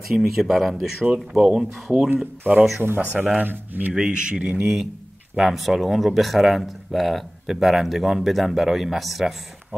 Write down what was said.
تیمی که برنده شد با اون پول براشون مثلا میوه، شیرینی و امثال اون رو بخرند و به برندگان بدن برای مصرف.